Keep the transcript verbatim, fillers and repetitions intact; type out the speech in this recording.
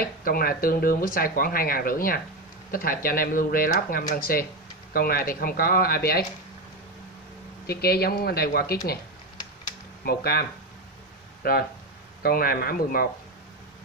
Con này tương đương với size khoảng hai ngàn rưỡi nha. Tích hợp cho anh em lưu rê lóc ngâm lăng xê. Con này thì không có a bê ét. Thiết kế giống đây qua kích này, màu cam. Rồi, con này mã mười một.